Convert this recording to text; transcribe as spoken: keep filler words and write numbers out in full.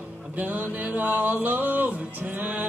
I've done it all over town.